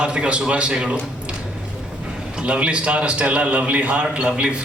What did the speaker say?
ಹಾರ್ದಿಕ ಶುಭಾಶಯಗಳು. Lovely star ಅಷ್ಟೇ ಅಲ್ಲ, lovely heart, lovely.